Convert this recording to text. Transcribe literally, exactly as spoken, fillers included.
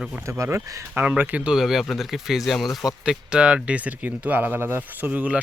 করতে পারবেন। আর আমরা কিন্তু ওইভাবে আপনাদেরকে ফেজে আমাদের প্রত্যেকটা ড্রেসের কিন্তু আলাদা আলাদা ছবিগুলো।